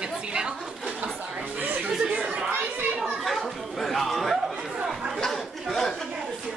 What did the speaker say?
Can't see now. I'm sorry.